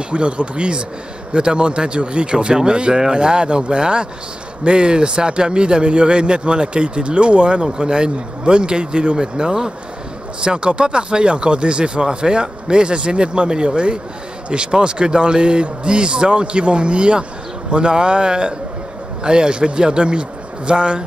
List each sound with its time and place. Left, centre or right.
0.1 s speech: right
2.3 s speech: right